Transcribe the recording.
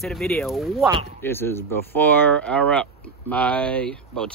To the video. Wow. This is before I wrap my bow.